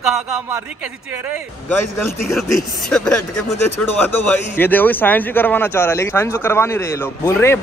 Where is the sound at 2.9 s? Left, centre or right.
Centre.